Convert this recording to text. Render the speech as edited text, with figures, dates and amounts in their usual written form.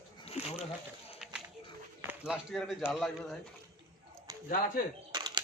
প্লাস্টিকের একটা জাল লাগবে ভাই। জাল আছে।